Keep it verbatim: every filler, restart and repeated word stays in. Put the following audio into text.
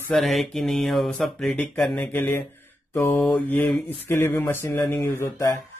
है कि नहीं है, वो सब प्रिडिक्ट करने के लिए, तो ये इसके लिए भी machine learning use होता है।